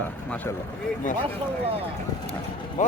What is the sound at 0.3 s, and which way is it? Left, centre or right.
Speech, centre.